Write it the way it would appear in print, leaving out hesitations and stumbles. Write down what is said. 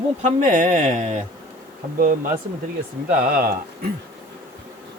판매 한번 말씀을 드리겠습니다.